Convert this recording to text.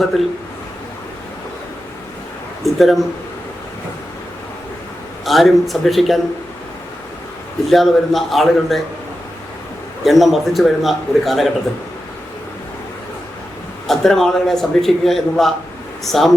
സമൂഹത്തിൽ ഇത്തരം ആരും സംരക്ഷിക്കാൻ ഇല്ലാതെ വരുന്ന ആളുകളുടെ എണ്ണം വർദ്ധിച്ചു വരുന്ന ഒരു കാലഘട്ടത്തിൽ അത്തരം ആളുകളെ സംരക്ഷിക്കുക എന്നുള്ള സാമൂഹ്യ.